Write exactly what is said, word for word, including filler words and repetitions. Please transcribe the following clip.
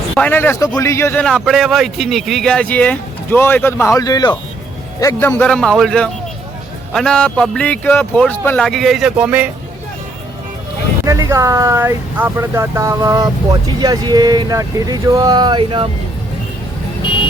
Final રસ્તો ખુલી ગયો છે ને આપણે હવે અહીંથી નીકળી ગયા છીએ. જો એક જ માહોલ જોઈ લો, એકદમ ગરમ માહોલ છે અને પબ્લિક ફોર્સ પણ લાગી ગઈ છે કોમે. ફાઇનલી ગાઈસ, આપણે દાંતા હવે પહોંચી ગયા છીએ. એના ટીરી જોવા એના.